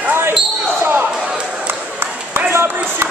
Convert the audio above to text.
Nice shot. Good job, Rishi.